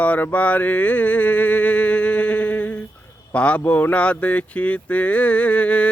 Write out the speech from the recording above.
দরবারে পাবো না দেখিতে।